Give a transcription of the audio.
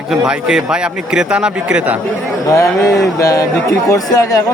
একজন ভাইকে, ভাই আপনি ক্রেতা না বিক্রেতা? ভাই আমি বিক্রি করছি আগে, এখন।